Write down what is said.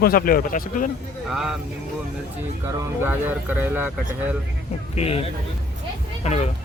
कौन सा फ्लेवर बता सकते हो जरा? आम, नींबू, मिर्ची, करोन, गाजर, करेला, कटहल. ओके, आणि बघा.